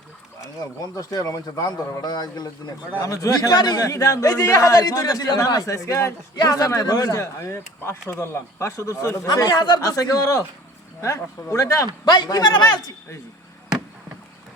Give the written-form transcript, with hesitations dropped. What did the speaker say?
50 টাকা রমাইছে দান ধরে বেটা আজকালের দিনে। আমরা জুয়া খেলা। ভিখারি। কি দান? এই যে 1000ই ধরে দিলাম ভাই। দাম আছে আজকে? 1000 ধরে দিলাম। আমি 500 ধরলাম। 500 ধরছো। আমি 1000। আছে কেউ আরো? হ্যাঁ, উড়ে দাম। ভাই, এবারে ভাই আছি। এই যে।